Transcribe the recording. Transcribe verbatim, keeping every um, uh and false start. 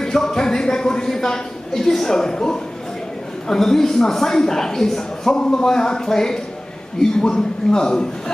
Top ten hit record is in fact a disco record. And the reason I say that is from the way I play it, you wouldn't know.